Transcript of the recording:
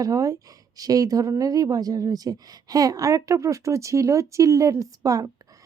হয় সেই ধরনেরই বাজার রয়েছে। হ্যাঁ, আর একটা প্রশ্ন ছিল চিলড্রেন্স পার্ক।